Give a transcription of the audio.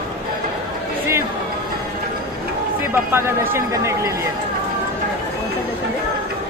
सिर्फ बप्पा का दर्शन करने के लिए। कौन सा दर्शन?